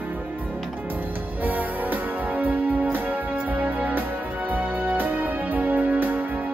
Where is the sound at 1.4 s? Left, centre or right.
Right.